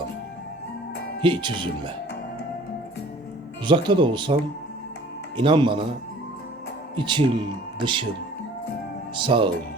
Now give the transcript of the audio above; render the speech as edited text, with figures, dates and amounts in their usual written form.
Hiç üzülme. Uzakta da olsam inan bana içim dışım, sağım.